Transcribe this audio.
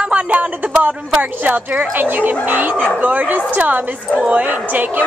Come on down to the Baldwin Park Shelter and you can meet the gorgeous Thomas boy and take him